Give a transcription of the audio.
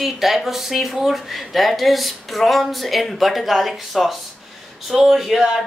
Type of seafood, that is prawns in butter garlic sauce. So here are